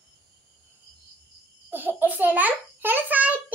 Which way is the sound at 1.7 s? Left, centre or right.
Right.